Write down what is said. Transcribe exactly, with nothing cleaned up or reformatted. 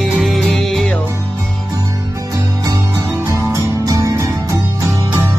(no speech)